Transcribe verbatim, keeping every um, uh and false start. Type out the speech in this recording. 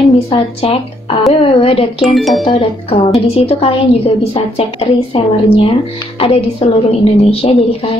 Bisa cek uh, w w w dot kiansoto dot com. Nah, di situ kalian juga bisa cek resellernya, ada di seluruh Indonesia. Jadi kalian